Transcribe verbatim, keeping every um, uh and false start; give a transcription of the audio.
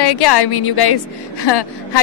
Like, yeah, I mean, you guys had.